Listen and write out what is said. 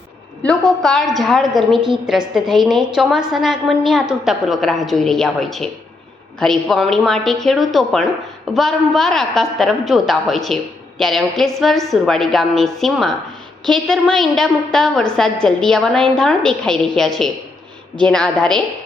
લોકો કાળઝાળ ગરમીથી ત્રસ્ત થઈને ચોમાસાના આગમનની આતુરતાપૂર્વક રાહ જોઈ રહ્યા હોય છે. ખરીફ વાવણી માટે ખેડૂતો પણ વારંવાર આકાશ તરફ જોતા હોય છે, ત્યારે અંકલેશ્વર સુરવાડી ગામની સીમમાં ખેતરમાં ઈંડા મૂકતા વરસાદ જલ્દી આવવાના એંધાણ દેખાઈ રહ્યા છે, જેના આધારે.